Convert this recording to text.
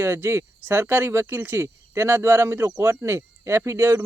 જે સરકારી વકીલ છે તેના દ્વારા મિત્રો કોર્ટને એફિડેવિટ.